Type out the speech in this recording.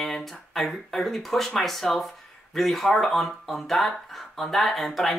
And I really pushed myself really hard on that end, but I